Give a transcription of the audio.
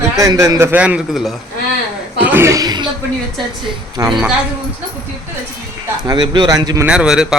இதுதான் இந்த ஃபேன் இருக்குதுல்ல. Power bank full up பண்ணி வச்சாச்சு. ஆமா. சார்ஜர் வந்துச்சுன்னா குத்தி விட்டு வச்சுக்கிட்டா. அது எப்படி ஒரு 5 மணி நேரம் வரும்.